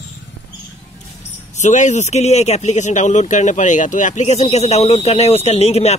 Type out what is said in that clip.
So guys उसके लिए एक एप्लीकेशन डाउनलोड करना पड़ेगा। तो एप्लीकेशन कैसे डाउनलोड करना है उसका लिंक मैं।